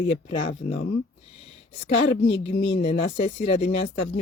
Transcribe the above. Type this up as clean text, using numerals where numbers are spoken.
Prawną. Skarbnik gminy na sesji Rady Miasta w dniu